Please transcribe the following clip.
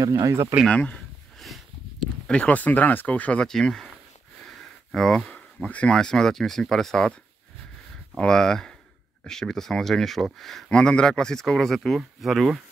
I za plynem. Rychlost jsem teda nezkoušel zatím. Jo, maximálně jsem měl zatím myslím 50. Ale ještě by to samozřejmě šlo. Mám tam teda klasickou rozetu vzadu.